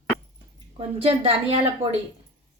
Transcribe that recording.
కొంచెం ధనియాల పొడి.